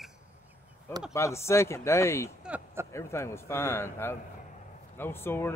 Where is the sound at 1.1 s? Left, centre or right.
Centre.